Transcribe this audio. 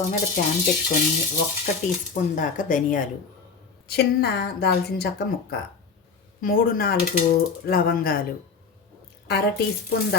మీద ప్యాన్ పెట్టుకొని 1 tea spoon దాకా ధనియాలు, చిన్న దాల్చిన చెక్క ముక్క, 3-4 లవంగాలు, అర టీ స్పూన్.